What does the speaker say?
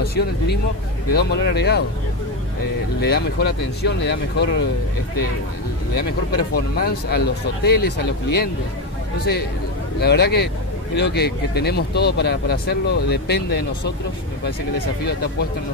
El turismo le da un valor agregado, le da mejor atención, le da mejor performance a los hoteles, a los clientes. Entonces, la verdad que creo que tenemos todo para hacerlo, depende de nosotros. Me parece que el desafío está puesto en